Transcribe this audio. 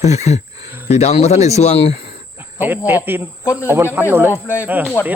พี่ดำบ่ทันได้สวง เขาหอบ เตะตีน คนอื่นยังไม่หอบเลย ผู้หมวด